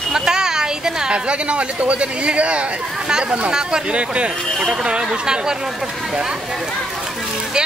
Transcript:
ಮತ್ತ ಇದನ್ನ ಹಾಗಾಗಿ ನಾವು ಅಲ್ಲಿ ತಗೋತೇನೆ ಈಗ ಇಲ್ಲೇ ಬಂದ್ ನಾವು. 4.5 4.5 ನೋಡ್ಕೊಡು.